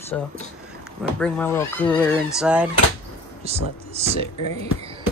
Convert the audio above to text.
So I'm going to bring my little cooler inside. Just let this sit right here.